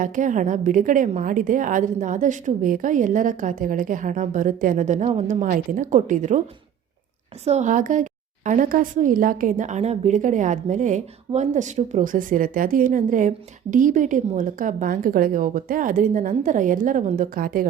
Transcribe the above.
ಇಲಾಖೆ ಹಣ ಬಿಡುಗಡೆ ಮಾಡಿದೆ. ಆದ್ದರಿಂದ ಆದಷ್ಟು ಬೇಗ ಎಲ್ಲರ ಖಾತೆಗಳಿಗೆ ಹಣ ಬರುತ್ತೆ ಅನ್ನೋದನ್ನು ಒಂದು ಮಾಹಿತಿನ ಕೊಟ್ಟಿದ್ದರು. ಸೊ ಹಾಗಾಗಿ ಹಣಕಾಸು ಇಲಾಖೆಯಿಂದ ಹಣ ಬಿಡುಗಡೆ ಆದಮೇಲೆ ಒಂದಷ್ಟು ಪ್ರೋಸೆಸ್ ಇರುತ್ತೆ. ಅದು ಏನಂದರೆ DBT ಮೂಲಕ ಬ್ಯಾಂಕ್ಗಳಿಗೆ ಹೋಗುತ್ತೆ. ಅದರಿಂದ ನಂತರ ಎಲ್ಲರ ಒಂದು ಖಾತೆಗಳು.